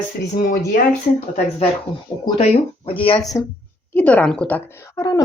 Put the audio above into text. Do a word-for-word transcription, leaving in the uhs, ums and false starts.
Візьму одіяльце, отак зверху укутаю одіяльцем і до ранку так. А рано.